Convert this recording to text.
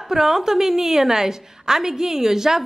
Pronto, meninas! Amiguinhos, já